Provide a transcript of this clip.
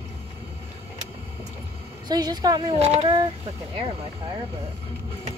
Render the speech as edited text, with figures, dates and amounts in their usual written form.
So you just got me water. Fucking air in my tire, but.